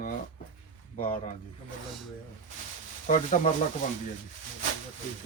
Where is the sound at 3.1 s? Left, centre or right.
Centre.